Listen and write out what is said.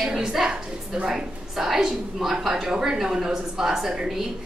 And use that. It's the right size. You Mod Podge over it, no one knows it's glass underneath.